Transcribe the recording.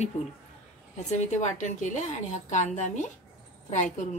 फूल ह्याचं मी ते वाटण केलं आणि हा कांदा मी फ्राय करून.